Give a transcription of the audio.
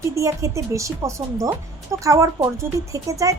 দিয়া খেতে বেশি পছন্দ। তো খাওয়ার পর যদি থেকে যায়।